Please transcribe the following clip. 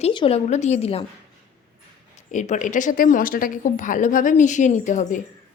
ছোলাগুলো দিয়ে দিলাম। এরপর এটার সাথে মশলাটাকে খুব ভালোভাবে মিশিয়ে নিতে হবে।